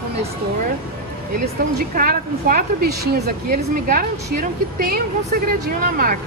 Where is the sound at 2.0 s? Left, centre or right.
Right.